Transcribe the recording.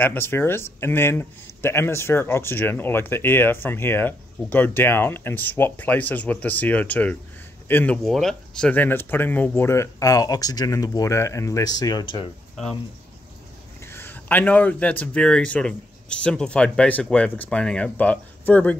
Atmosphere is, and then the atmospheric oxygen, or like the air from here, will go down and swap places with the CO2 in the water. So then it's putting more water, oxygen in the water and less CO2. I know that's a very sort of simplified, basic way of explaining it, but for a